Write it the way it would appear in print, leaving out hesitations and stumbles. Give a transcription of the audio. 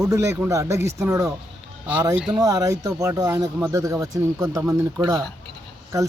Road లేకుండా అడ్డగిస్తున్నాడో ఆ రైతును, ఆ రైతుతో పాటు ఆయనకు మద్దతుగా వచ్చిన ఇంకొంతమందిని కూడా కలిసి.